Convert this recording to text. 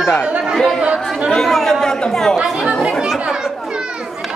Ell no ha cantat tampoc. Anem a practicar.